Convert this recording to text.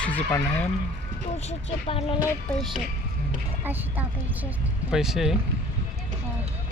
तुळशीची पानं आहे. तुळशीचे पानं नाही, पैसे असे टाकायचे असतात. पैसे. हा.